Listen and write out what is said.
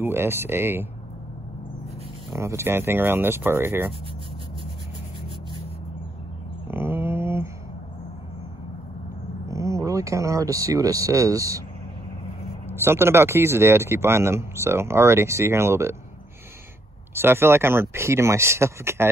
USA. I don't know if it's got anything around this part right here. Really kind of hard to see what it says. Something about keys today, I had to keep buying them. So already, see you here in a little bit. So I feel like I'm repeating myself, guys.